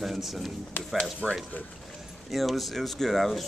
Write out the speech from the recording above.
And the fast break, but you know, it was good. I was